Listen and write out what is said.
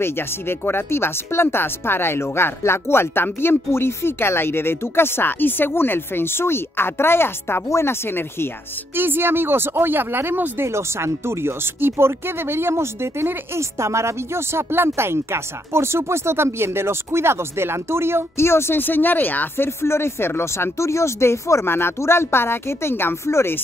Bellas y decorativas plantas para el hogar, la cual también purifica el aire de tu casa y según el Feng Shui atrae hasta buenas energías. Y sí, amigos, hoy hablaremos de los anturios y por qué deberíamos de tener esta maravillosa planta en casa. Por supuesto también de los cuidados del anturio y os enseñaré a hacer florecer los anturios de forma natural para que tengan flores